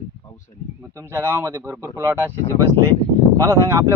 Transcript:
पावसाने. मग तुमच्या गावामध्ये भरपूर प्लॉट असे जे बसले. मला सांगा आपल्या.